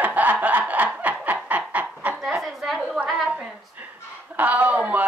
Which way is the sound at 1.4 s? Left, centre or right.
Centre.